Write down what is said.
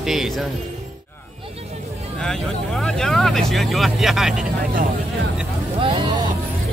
Tij xwb.